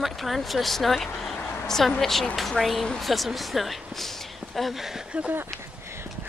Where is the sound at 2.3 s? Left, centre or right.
Centre.